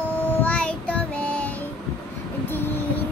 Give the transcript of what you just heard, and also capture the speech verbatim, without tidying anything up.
Right away.